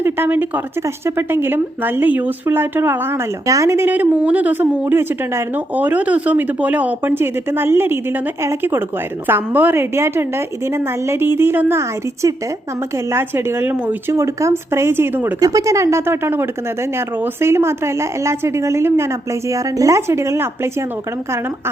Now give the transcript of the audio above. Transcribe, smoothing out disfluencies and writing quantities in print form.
കിട്ടാൻ വേണ്ടി കുറച്ച് കഷ്ടപ്പെട്ടെങ്കിലും നല്ല യൂസ്ഫുൾ ആയിട്ടുള്ള വളമാണല്ലോ. ഞാനിതിനൊരു 3 ദിവസം മൂടി വെച്ചിട്ടുണ്ടായിരുന്നു. ഓരോ ദിവസവും ഇതുപോലെ ഓപ്പൺ ചെയ്തിട്ട് നല്ല രീതിയിലൊന്ന് ഇളക്കി കൊടുക്കുമായിരുന്നു. സംഭവം റെഡി ആയിട്ടുണ്ട്. ഇതിനെ നല്ല രീതിയിലൊന്ന് അരിച്ചിട്ട് നമുക്ക് എല്ലാ ചെടികളിലും ഒഴിച്ചും കൊടുക്കാം, സ്പ്രേ ചെയ്തും കൊടുക്കാം. ഇപ്പൊ ഞാൻ രണ്ടാമത്തെ വട്ടമാണ് കൊടുക്കുന്നത്. ഞാൻ റോസയിൽ മാത്രമല്ല എല്ലാ ചെടികളിലും ഞാൻ അപ്ലൈ ചെയ്യാറുണ്ട്. എല്ലാ ചെടികളിലും അപ്ലൈ ചെയ്യാൻ നോക്കണം, കാരണം